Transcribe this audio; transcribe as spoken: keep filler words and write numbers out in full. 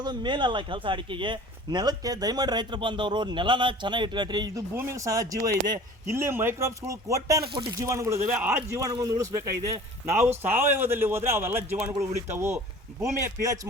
ಮೇಲಲ್ಲ ಕೆಲಸ ಅಡಿಕೆಗೆ ನೆಲಕ್ಕೆ. ದಯಮಾಡಿ ರೈತರು ಬಂದವರು ನೆಲನ ಚೆನ್ನಾಗಿ ಇಟ್ಕೊಟ್ರಿ. ಇದು ಭೂಮಿಗೆ ಸಹ ಜೀವ ಇದೆ. ಇಲ್ಲಿ ಮೈಕ್ರೋಬ್ಸ್ಗಳು ಕೋಟ್ಯಾನು ಕೋಟಿ ಜೀವಾಣುಗಳಿದಾವೆ. ಆ ಜೀವಾಣುಗಳನ್ನು ಉಳಿಸ್ಬೇಕಾಗಿದೆ. ನಾವು ಸಾವಯವದಲ್ಲಿ ಹೋದ್ರೆ ಅವೆಲ್ಲ ಜೀವಾಣುಗಳು ಉಳಿತಾವು. ಭೂಮಿಯ ಪಿ ಎಚ್.